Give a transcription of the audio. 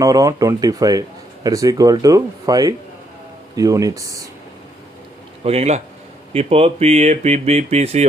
வரும்? 25. That is equal to 5 units. ஓகேங்களா? இப்போ BA, BP, PC.